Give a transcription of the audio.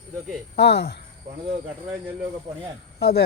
ഇതൊക്കെ പണിത് കട്ടളയും ചെല്ലൊക്കെ പണിയാൻ. അതെ.